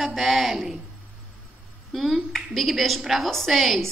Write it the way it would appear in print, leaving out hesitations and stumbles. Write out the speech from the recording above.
Isabelle. Um big beijo para vocês.